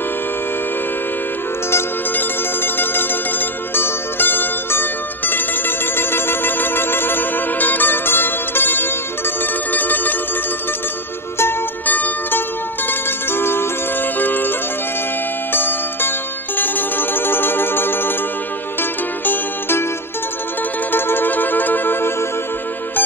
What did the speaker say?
(no speech)